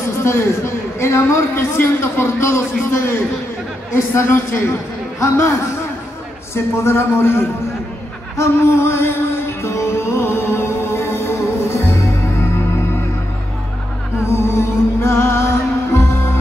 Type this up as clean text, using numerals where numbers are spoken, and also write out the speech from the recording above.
Ustedes, el amor que siento por todos ustedes esta noche jamás se podrá morir. Ha muerto un amor.